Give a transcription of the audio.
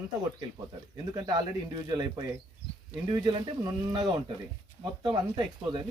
అంతా కొట్టుకెళ్ళిపోతుంది. ఎందుకంటే already individual అయిపోయాయి. ఇండివిజువల్ అంటే నున్నగా ఉంటుంది, మొత్తం అంతా ఎక్స్పోజ్ అయింది.